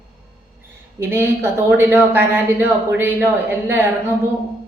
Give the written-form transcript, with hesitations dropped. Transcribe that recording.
ഇനി തോടിലോ കനാലിലോ പുഴയിലോ എല്ലാം ഇറങ്ങുമ്പോൾ.